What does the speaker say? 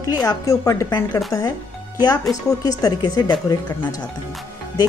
आपके ऊपर डिपेंड करता है कि आप इसको किस तरीके से डेकोरेट करना चाहते हैं।